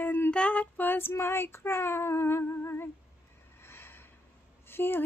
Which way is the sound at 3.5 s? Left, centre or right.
Left.